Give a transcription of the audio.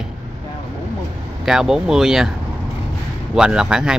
Cao 40 nha. Hoành là khoảng 20.